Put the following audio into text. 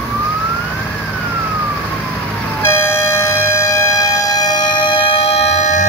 (no speech)